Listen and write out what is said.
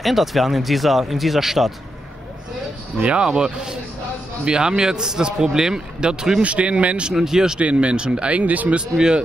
Verändert werden in dieser Stadt. Ja, aber wir haben jetzt das Problem, da drüben stehen Menschen und hier stehen Menschen. Und eigentlich müssten wir